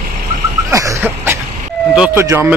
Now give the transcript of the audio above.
दोस्तों जाम में।